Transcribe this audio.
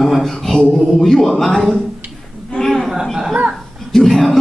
Oh, you a liar. You have